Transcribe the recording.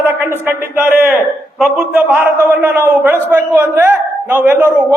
ಕನಸು ಕಂಡಿದ್ದಾರೆ. ಪ್ರಬುದ್ಧ ಭಾರತವನ್ನ ನಾವು ಬೆಳೆಸಬೇಕು ಅಂದ್ರೆ ನಾವೆಲ್ಲರೂ.